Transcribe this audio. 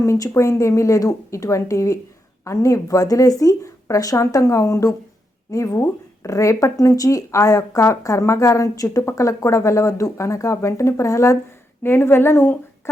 మించిపోయిందేమీ లేదు. ఇటువంటివి అన్నీ వదిలేసి ప్రశాంతంగా ఉండు. నీవు రేపటి నుంచి ఆ యొక్క కర్మాగారం చుట్టుపక్కలకు కూడా వెళ్ళవద్దు అనగా వెంటనే ప్రహ్లాద్, నేను వెళ్ళను.